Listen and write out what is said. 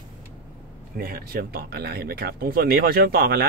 เนี่ยฮะเชื่อมต่อกันแล้วเห็นไหมครับ ตรงส่วนนี้พอเชื่อมต่อกันแล้ว